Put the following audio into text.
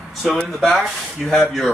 So in the back, you have your